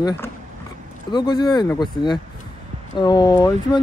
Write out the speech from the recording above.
ね、60円残してね、1万。